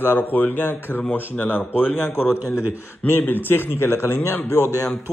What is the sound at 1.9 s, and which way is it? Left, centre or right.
Speech, left.